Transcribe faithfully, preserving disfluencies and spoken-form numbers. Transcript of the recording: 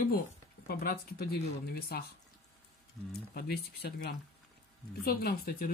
Рыбу по-братски поделила на весах. Mm. По двести пятьдесят грамм. пятьсот грамм, кстати, рыбы.